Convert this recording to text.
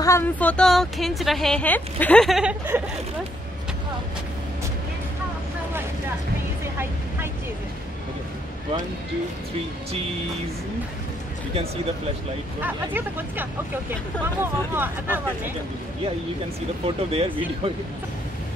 हम फोटो खींच रहे हैं। बस। Can you say hi, hi cheese? Okay. 1, 2, 3, cheese. You can see the flashlight. あ、間違った、こっちか。オッケーオッケー。One more, one more. 頭ね。 Yeah, you can see the photo there, video.